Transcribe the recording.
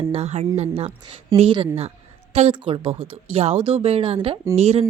ಹಣ್ಣನ್ನು, ನೀರನ್ನು ತೆಗೆದುಕೊಳ್ಬಹುದು. ಯಾವುದೂ ಬೇಡ ಅಂದರೆ ನೀರನ್ನು.